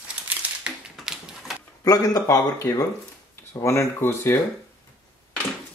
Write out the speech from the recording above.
Plug in the power cable. So one end goes here.